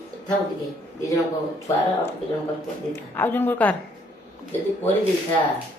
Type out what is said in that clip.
ଥାଉ ଟିକେ, ଦି ଜଣଙ୍କ ଛୁଆର ଆଉ ଟିକେ ଜଣଙ୍କର କରିଦେଇଥା। ଆଉ ଜଣଙ୍କର କାହାର? ଯଦି କରିଦେଇଥା।